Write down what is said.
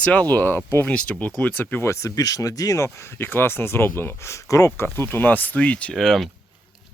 Повністю блокується півось. Це більш надійно і класно зроблено. Коробка тут у нас стоїть.